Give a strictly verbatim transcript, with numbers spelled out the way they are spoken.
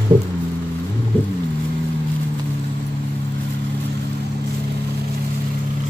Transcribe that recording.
(no speech)